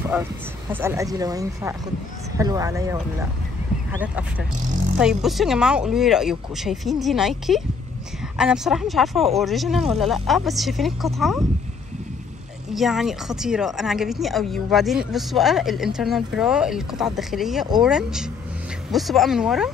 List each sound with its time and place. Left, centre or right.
0.1 s a woman's voice: centre
4.6 s speech: right
4.9 s a woman's voice: centre
12.7 s a woman's voice: centre